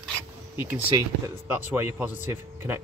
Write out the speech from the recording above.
You can see that that's where your positive connector.